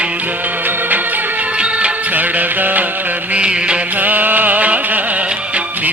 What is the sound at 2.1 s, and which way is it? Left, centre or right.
Music, right.